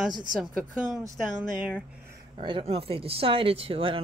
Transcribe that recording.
Some cocoons down there, or I don't know if they decided to. I don't